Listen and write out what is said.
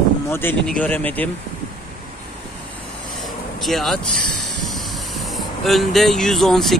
Modelini göremedim. Ceat. Önde 118.